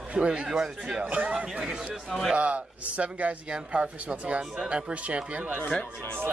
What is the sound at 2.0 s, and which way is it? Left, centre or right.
Speech, centre.